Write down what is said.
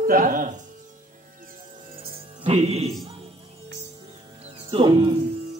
Ta. Di. Tum.